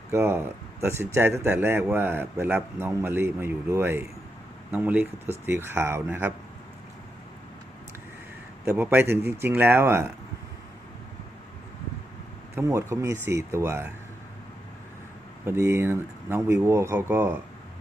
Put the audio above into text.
ก็ตัดสินใจตั้งแต่แรกว่าไปรับน้องมะลิมาอยู่ด้วย น้องมะลิคือตัวสีขาวนะครับ แต่พอไปถึงจริง ๆ แล้วอ่ะ ทั้งหมดเขามี4ตัว พอดีน้องวีโวเขาก็